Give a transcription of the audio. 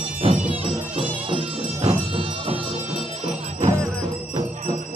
(no speech)